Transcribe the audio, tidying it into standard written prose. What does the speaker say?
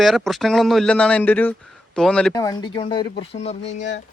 വേറെ പ്രശ്നങ്ങളൊന്നും ഇല്ലെന്നാണ് എന്റെ ഒരു തോന്നൽ. വണ്ടിക്കുണ്ട ഒരു പ്രശ്നം എന്ന് പറഞ്ഞു കഴിഞ്ഞാൽ